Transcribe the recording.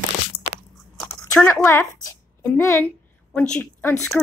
Turn it left, and then once you unscrew